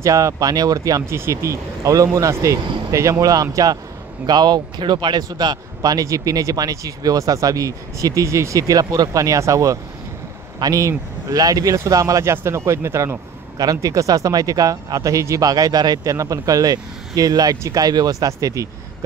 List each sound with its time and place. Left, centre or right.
0.0 s speech: right
1.1 s speech: right
4.3 s speech: right
13.6 s speech: right